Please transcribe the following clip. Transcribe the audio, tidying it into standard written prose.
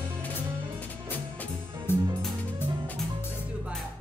Let's do a bio.